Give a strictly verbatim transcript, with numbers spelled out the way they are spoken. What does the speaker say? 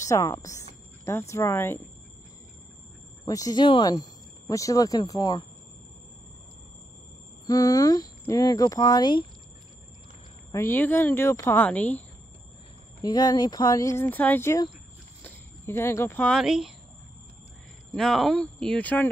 Shops. That's right. What you doing? What you looking for? Hmm? You gonna go potty? Are you gonna do a potty? You got any potties inside you? You gonna go potty? No? You trying to